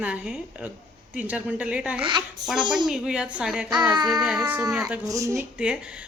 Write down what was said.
आहे. 3-4 मिनटं लेट आहे, पण आपण निघूयात. 11:30 वाजलेले आहेत. सो मी आता घरून निघते.